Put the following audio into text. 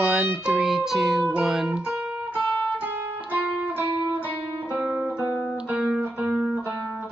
1, 3, 2, 1.